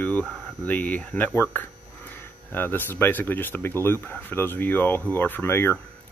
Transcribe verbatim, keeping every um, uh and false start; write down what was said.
The network. Uh, this is basically just a big loop for those of you all who are familiar.